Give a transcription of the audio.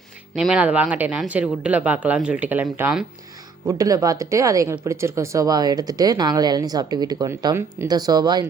இனிமேல் அதை வாங்கட்டேனான்னு சரி வுட்டில் பார்க்கலான்னு சொல்லிட்டு கிளம்பிட்டோம். வுட்டில் பார்த்துட்டு அதை எங்களுக்கு பிடிச்சிருக்க சோபாவை எடுத்துகிட்டு நாங்களும் இளநீ சாப்பிட்டு வீட்டுக்கு வந்துட்டோம். இந்த சோபா.